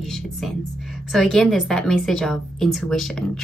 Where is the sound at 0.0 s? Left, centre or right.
Centre.